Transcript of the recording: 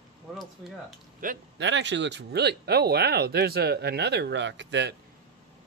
What else we got? That actually looks really... Oh, wow. There's another rock that...